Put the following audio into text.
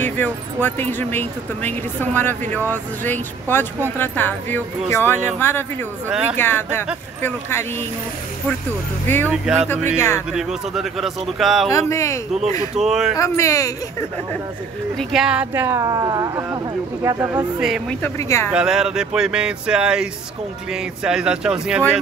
O atendimento também, eles são maravilhosos, gente. Pode contratar, viu? Porque Gostou? Olha, maravilhoso. Obrigada pelo carinho, por tudo, viu? Obrigado, muito obrigada. Wildri. Gostou da decoração do carro? Amei. Do locutor? Amei. Obrigada. Obrigado, viu, obrigada a você. Muito obrigada. Galera, depoimentos reais com clientes reais. Dá tchauzinho ali.